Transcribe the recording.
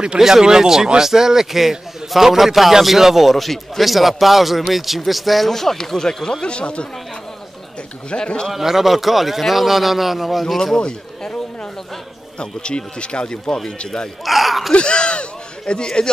Riprendiamo il lavoro. 5 Stelle che fa una Dopo riprendiamo pausa. Il lavoro, sì. Questa è la pausa del Movimento 5 Stelle. Non so che cos'è, cosa ho versato? Ecco, cos'è questo? Una roba alcolica, no, Non la vuoi? Rum non lo vedo. No, un goccino, ti scaldi un po', vince, dai. Ah!